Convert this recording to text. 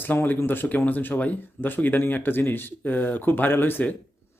আসসালামু আলাইকুম দর্শক, কেমন আছেন সবাই? দর্শক, ইদানিং একটা জিনিস খুব ভাইরাল হয়েছে।